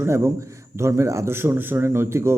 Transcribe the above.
এবং ধর্মের আদর্শ অনুসরণে নৈতিক ও